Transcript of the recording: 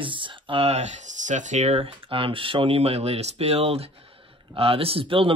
Seth here. I'm showing you my latest build. This is build number